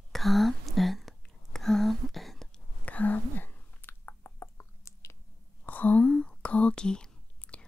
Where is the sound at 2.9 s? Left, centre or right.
Left.